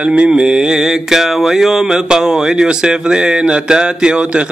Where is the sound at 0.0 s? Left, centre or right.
Right.